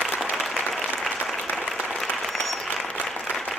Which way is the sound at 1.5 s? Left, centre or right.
Left.